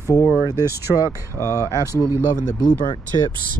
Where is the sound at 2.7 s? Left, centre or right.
Left.